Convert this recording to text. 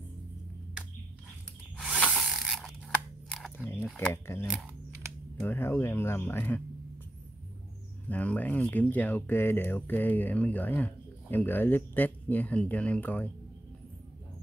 Cái này nó kẹt anh em, nửa tháo ra em làm lại ha. Làm bán em kiểm tra ok, để ok rồi em mới gửi ha. Em gửi clip test như hình cho anh em coi.